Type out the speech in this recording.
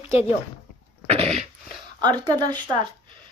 Geliyor. Arkadaşlar.